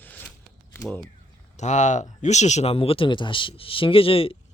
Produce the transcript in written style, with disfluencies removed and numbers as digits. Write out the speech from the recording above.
뭐 다 유실수 나무 같은 게 다 심겨져.